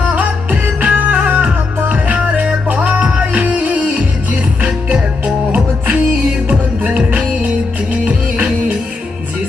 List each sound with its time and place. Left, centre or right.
0.1 s music: right